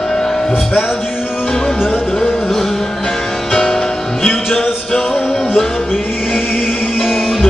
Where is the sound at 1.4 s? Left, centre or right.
Centre.